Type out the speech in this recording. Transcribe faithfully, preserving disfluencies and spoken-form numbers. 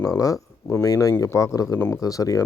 இப்போ மெயினாக இங்கே பார்க்குறதுக்கு நமக்கு சரியான.